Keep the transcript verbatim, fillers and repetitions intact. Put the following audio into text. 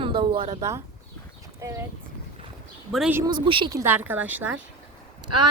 Da bu arada. Evet. Barajımız bu şekilde arkadaşlar.